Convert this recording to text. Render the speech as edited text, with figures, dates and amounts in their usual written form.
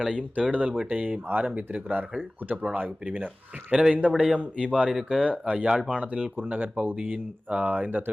தேடுதல் வேட்டையையும் ஆரம்பித்திருக்கிறார்கள் குற்றப்புலனாய்வு பிரிவினர். எனவே இந்த விடயம் இவ்வாறு இருக்க யாழ்ப்பாணத்தில் குருநகர் பகுதியின் இந்த